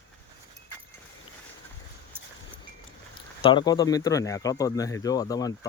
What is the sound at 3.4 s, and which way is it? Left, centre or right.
Speech, centre.